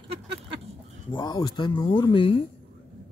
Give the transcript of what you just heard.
Wow, está enorme, ¿eh?